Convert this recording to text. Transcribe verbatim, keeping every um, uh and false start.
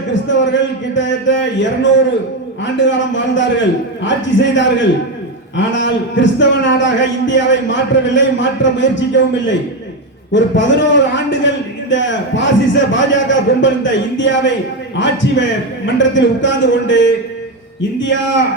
கிறிஸ்தவர்கள் கிட்டத்தட்ட இருநூறு ஆண்டு காலம் வாழ்ந்தார்கள், ஆட்சி செய்தார்கள். ஆனால் கிறிஸ்தவ நாடாக இந்தியாவை மாற்றவில்லை, மாற்ற முயற்சிக்கவும் இல்லை. ஒரு பதினோரு ஆண்டுகள் இந்த பாசிச பாஜக கும்பல் இந்த இந்தியாவை ஆட்சி மன்றத்தில் உட்கார்ந்து கொண்டு இந்தியா.